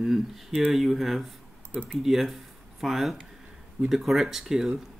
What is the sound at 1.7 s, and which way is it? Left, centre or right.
Speech, right.